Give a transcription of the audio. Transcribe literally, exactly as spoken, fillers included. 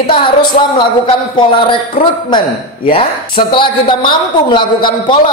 Kita haruslah melakukan pola rekrutmen, ya. Setelah kita mampu melakukan pola